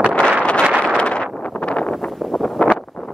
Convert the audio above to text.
(no speech)